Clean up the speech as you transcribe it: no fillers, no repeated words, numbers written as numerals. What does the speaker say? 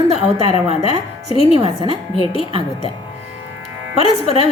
ಅವತಾರವಾದ ಶ್ರೀನಿವಾಸನ ಭೇಟಿ ಆಗುತ್ತೆ. ಪರಸ್ಪರ.